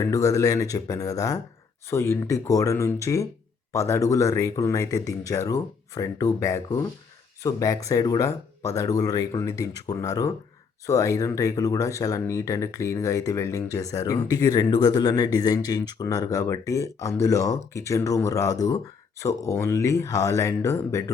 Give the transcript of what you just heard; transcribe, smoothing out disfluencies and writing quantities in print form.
రెండు గదులే అని చెప్పాను కదా. సో ఇంటి గోడ నుంచి 10 అడుగుల రేకులను అయితే దించారు, front back. So back side కూడా 10 అడుగుల రేకుల్ని దించుకున్నారు. సో ఐరన్ రేకులు కూడా చాలా నీట్ అండ్ క్లీన్గా అయితే వెల్డింగ్ చేశారు. ఇంటికి రెండు గదులనే డిజైన్ చేయించుకున్నారు కాబట్టి అందులో కిచెన్ రూమ్ రాదు. So only hall and bedroom.